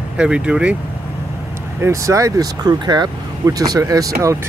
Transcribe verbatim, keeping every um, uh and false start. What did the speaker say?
Heavy duty. Inside this crew cab, which is an S L T.